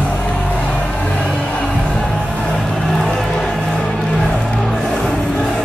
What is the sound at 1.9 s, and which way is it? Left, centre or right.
Music, centre.